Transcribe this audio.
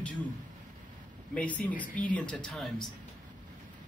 Do may seem expedient at times.